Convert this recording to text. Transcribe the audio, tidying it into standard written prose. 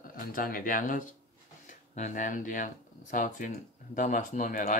Jaň edýäňiz. Näme diýýän, mysal üçin, domaşny nomer.